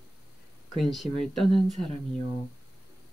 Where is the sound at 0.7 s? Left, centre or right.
Centre.